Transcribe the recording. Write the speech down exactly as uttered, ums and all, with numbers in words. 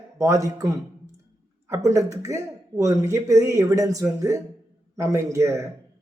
பாதிக்கும் அப்படின்றதுக்கு ஒரு மிகப்பெரிய எவிடன்ஸ் வந்து நம்ம இங்கே.